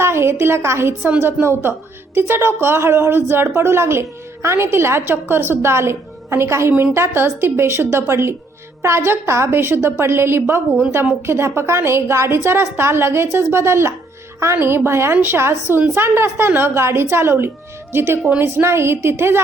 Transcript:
आहे तिला काहीच समजत नव्हतं. तिचं डोकं हळूहळू जड पडू लागले आणि तिला चक्कर सुद्धा आले आणि काही मिनिटातच ती बेशुद्ध पडली. प्राजक्ता बेशुद्ध पडलेली बघून त्या मुख्याध्यापकाने गाडीचा रस्ता लगेचच बदलला आणि भयानशा सुनसान रस्त्यानं गाडी चालवली. जिथे कोणीच नाही तिथे.